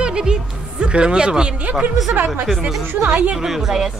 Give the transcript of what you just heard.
Şöyle bir zıtlık yapayım diye kırmızı bakmak istedim. Şunu ayırdım buraya.